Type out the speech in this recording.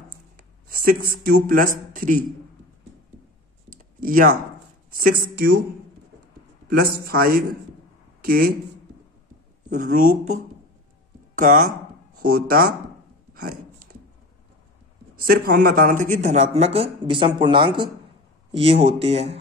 6q plus 3 या 6q plus 5 के रूप का होता है। सिर्फ हमें बताना था कि धनात्मक विषम पूर्णांक ये होते हैं।